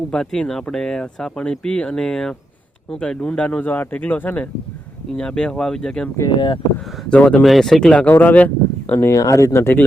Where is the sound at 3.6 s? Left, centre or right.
Left.